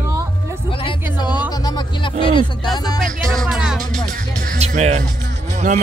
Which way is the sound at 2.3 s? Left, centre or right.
Centre.